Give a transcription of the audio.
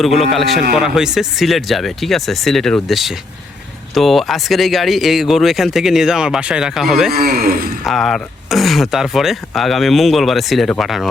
গরুগুলো কালেকশন করা হয়েছে, সিলেট যাবে, ঠিক আছে, সিলেটের উদ্দেশ্যে। তো আজকের এই গাড়ি, এই গরু এখান থেকে নিয়ে যাওয়া আমার বাসায় রাখা হবে, আর তারপরে আগামী মঙ্গলবারে সিলেটে পাঠানো।